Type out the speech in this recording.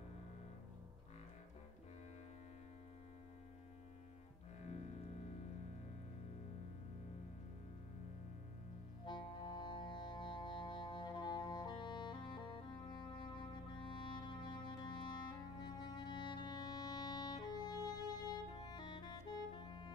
(no speech)